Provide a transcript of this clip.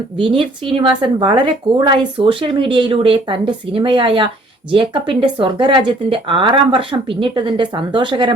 വിനീത് ശ്രീനിവാസൻ വളരെ കൂളായി സോഷ്യൽ മീഡിയയിലൂടെ തന്റെ സിനിമയായ ജേക്കബിന്റെ സ്വർഗരാജ്യത്തിന്റെ 6-ാം വർഷം പിന്നിട്ടതിന്റെ സന്തോഷകരമായ